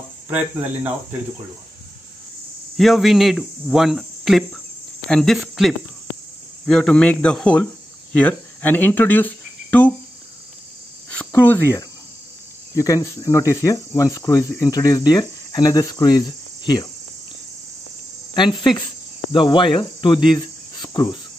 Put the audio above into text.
ಪ್ರಯತ್ನದಲ್ಲಿ ನಾವು ತಿಳಿದುಕೊಳ್ಳುವ. Here we need one clip, and this clip we have to make the hole here and introduce two screws here. You can notice here one screw is introduced here, another screw is here, and fix the wire to these screws.